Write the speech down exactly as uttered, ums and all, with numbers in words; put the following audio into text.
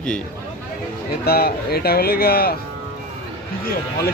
কি? এটা এটা হলো গা।